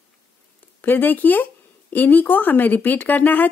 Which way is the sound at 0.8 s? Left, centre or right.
Left.